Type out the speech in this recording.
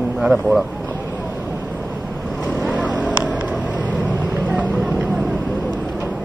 啊，就无啦。